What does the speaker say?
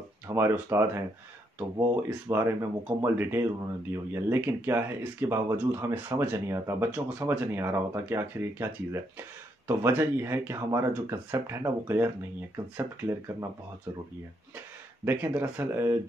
हमारे उस्ताद हैं, तो वो इस बारे में मुकम्मल डिटेल उन्होंने दी हुई है। लेकिन क्या है, इसके बावजूद हमें समझ नहीं आता, बच्चों को समझ नहीं आ रहा होता कि आखिर ये क्या चीज़ है। तो वजह यह है कि हमारा जो कंसेप्ट है ना वो क्लियर नहीं है। कंसेप्ट क्लियर करना बहुत ज़रूरी है। देखें, दरअसल।